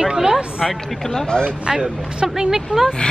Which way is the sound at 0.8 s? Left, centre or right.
Centre.